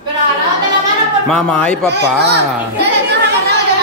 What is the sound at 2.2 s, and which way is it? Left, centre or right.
Children playing, right.